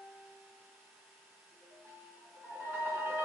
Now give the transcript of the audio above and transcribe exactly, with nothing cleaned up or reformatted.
(no speech)